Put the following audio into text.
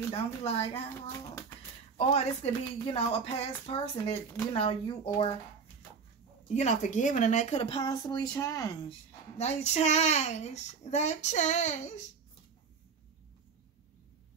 Don't be like, oh. Or this could be, you know, a past person that, you know, you are, you know, forgiven, and they could have possibly changed. They changed. They changed.